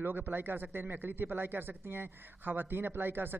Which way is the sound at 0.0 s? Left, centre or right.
Right.